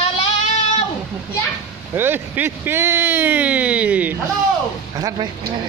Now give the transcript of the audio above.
แล้ว เฮ้ย ฮัลโหล หาท่านไป